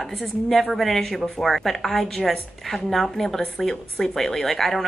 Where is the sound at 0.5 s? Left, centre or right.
Centre.